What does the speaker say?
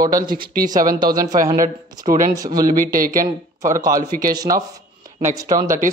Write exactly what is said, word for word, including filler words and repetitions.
Total sixty-seven thousand five hundred students will be taken for qualification of next round, that is.